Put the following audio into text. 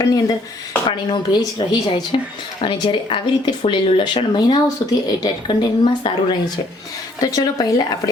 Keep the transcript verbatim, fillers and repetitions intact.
લસણની અંદર પાણીનો ભેજ રહી જાય છે અને જ્યારે આવી રીતે ફૂલેલું લસણ મહિનાઓ સુધી એરટાઇટ કન્ટેનરમાં સારું રહે છે. તો ચલો, પહેલાં આપણે.